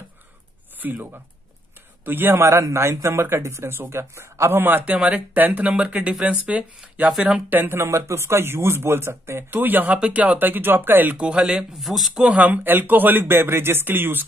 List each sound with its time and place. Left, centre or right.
0.7 s a man's voice: right; by 7.4 s centre
7.4 s a man's voice: right
9.8 s a man's voice: centre
11.1 s speech: centre
12.3 s a man's voice: centre